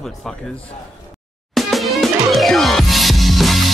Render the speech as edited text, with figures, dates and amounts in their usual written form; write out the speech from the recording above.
Fuckers.